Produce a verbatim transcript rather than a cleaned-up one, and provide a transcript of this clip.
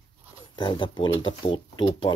Tältä puolelta puuttuu paljon.